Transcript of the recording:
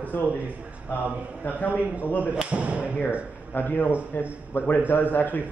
Facilities. Now tell me a little bit about this one here. Do you know what it does actually?